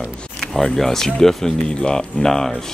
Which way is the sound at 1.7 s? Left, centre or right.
Left.